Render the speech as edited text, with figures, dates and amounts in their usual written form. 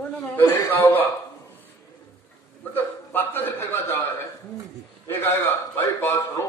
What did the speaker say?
फिर एक आओगा, मतलब बात से फेंकना चाहे है। एक आएगा, भाई बात सुनो।